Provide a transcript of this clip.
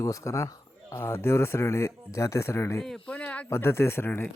ಗೋಸ್ಕರ ದೇವ್ರ ಹೆಸ್ರು ಹೇಳಿ, ಜಾತಿ ಹೆಸ್ರು ಹೇಳಿ, ಪದ್ಧತಿ ಹೆಸ್ರು ಹೇಳಿ.